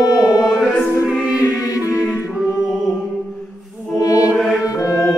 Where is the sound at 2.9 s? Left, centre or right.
Centre.